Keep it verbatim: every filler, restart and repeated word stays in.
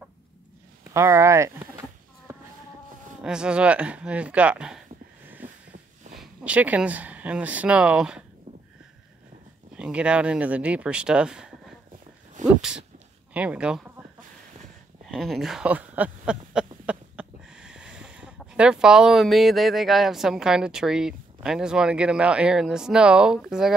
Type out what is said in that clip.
All right. This is what we've got. Chickens in the snow. And get out into the deeper stuff. Oops. Here we go. Here we go. They're following me. They think I have some kind of treat. I just want to get them out here in the snow 'cause I got